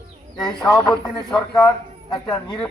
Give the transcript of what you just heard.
এই শাহাবুদ্দিনের সরকার একটা।